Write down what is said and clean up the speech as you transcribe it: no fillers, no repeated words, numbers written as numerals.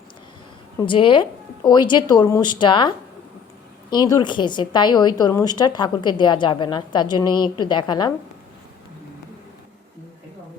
যে ওই যে তরমুজটা ইঁদুর খেয়েছে, তাই ওই তরমুজটা ঠাকুরকে দেওয়া যাবে না, তার জন্যই একটু দেখালাম।